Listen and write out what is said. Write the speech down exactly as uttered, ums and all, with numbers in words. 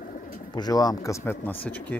Пожелавам късмет на всички.